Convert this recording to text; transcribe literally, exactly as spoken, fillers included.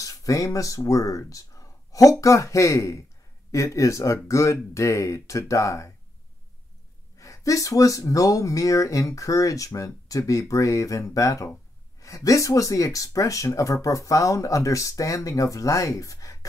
Famous words, Hoka hey, it is a good day to die. This was no mere encouragement to be brave in battle. This was the expression of a profound understanding of life.